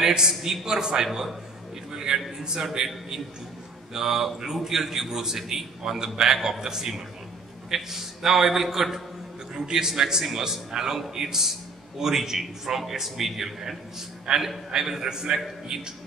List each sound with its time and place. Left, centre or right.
0.0 s a man's voice: centre
1.9 s a sound: centre
2.4 s a man's voice: centre
3.9 s a man's voice: centre